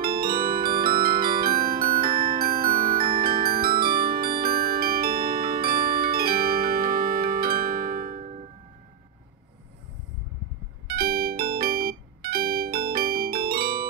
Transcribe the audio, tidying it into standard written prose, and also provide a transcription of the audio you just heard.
(no speech)